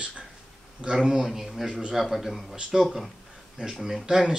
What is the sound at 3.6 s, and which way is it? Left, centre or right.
Speech, centre.